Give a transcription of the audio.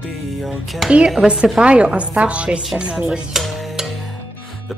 И высыпаю оставшуюся смесь.